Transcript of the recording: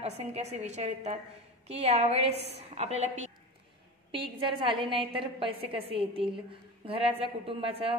असंख्य असे विचार येतात की यावेळेस आपल्याला पीक जर झाले नाही तर पैसे कसे येतील, घराचा कुटुंबाचा.